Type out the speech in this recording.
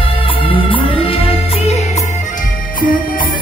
Mi mariachi.